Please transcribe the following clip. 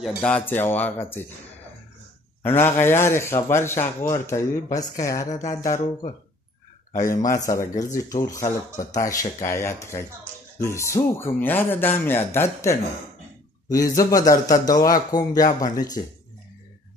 داسې او هغسې. نو هغه یار یې خبر شه، هغه ورته وي بس که یاره دا دروغ، او ما سره ګرځي، ټول خلک په تا شکایت کوي. وی څه وکړم یاره، دا مې عادت دی. نو وی زه به درته دوا کوم، بیا به نه کې.